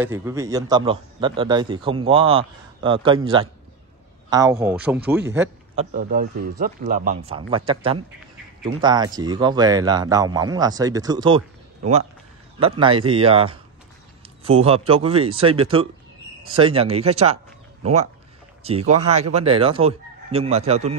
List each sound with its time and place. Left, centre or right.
0.0 s a man's voice: centre
4.3 s speech: centre
5.8 s a man's voice: right
12.5 s a man's voice: centre